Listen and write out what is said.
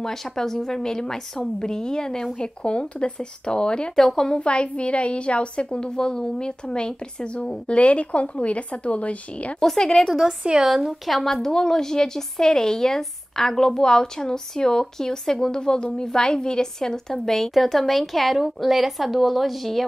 Uma Chapeuzinho Vermelho mais sombria, né? Um reconto dessa história. Então, como vai vir aí já o segundo volume, eu também preciso ler e concluir essa duologia. O Segredo do Oceano, que é uma duologia de sereias. A Globo Alt anunciou que o segundo volume vai vir esse ano também. Então eu também quero ler essa duologia.